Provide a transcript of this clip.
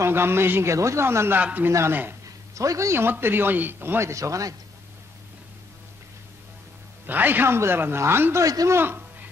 顔面神経どうして治んなんだってみんながね、そういうふうに思ってるように思えてしょうがない。大幹部だから何としても。